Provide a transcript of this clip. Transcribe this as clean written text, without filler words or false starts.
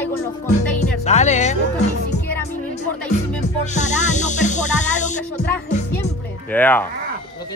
En los containers. Dale. Esto ni siquiera a mí me importa y si me importará, no perforará lo que yo traje siempre. Yeah.